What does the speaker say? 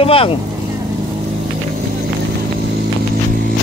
Bang.